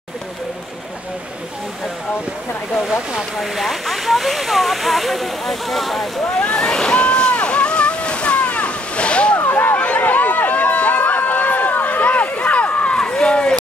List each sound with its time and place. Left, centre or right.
2.9 s speech: centre
3.3 s speech: centre
6.4 s slosh: centre
7.4 s waves: left
9.4 s a sound: left
9.8 s run: left
12.9 s a sound: centre